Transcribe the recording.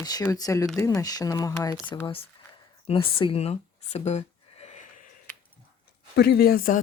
Ще оця людина, що намагається вас насильно себе прив'язати.